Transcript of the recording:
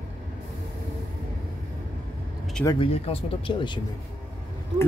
Ještě tak vidět, kam jsme to přijeli, Šimi.